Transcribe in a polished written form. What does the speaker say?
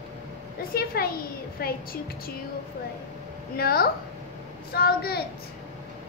Let's see if I took two of like, no, it's all good.